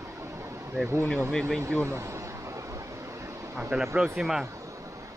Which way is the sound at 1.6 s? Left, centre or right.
Right.